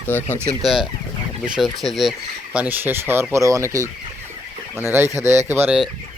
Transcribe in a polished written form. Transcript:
তো এখন চিন্তা বিষয় হচ্ছে যে পানি শেষ হওয়ার পরে অনেকেই মানে রাইখা দেয় একেবারে।